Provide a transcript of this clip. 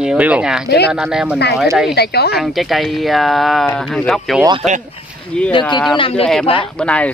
Nhiều cả nhà, cho nên anh em mình ngồi ở đây ăn trái cây, ăn cóc với mấy đứa em đó. Bữa nay.